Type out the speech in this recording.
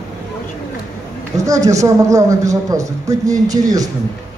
Вы знаете, самое главное безопасность – быть неинтересным.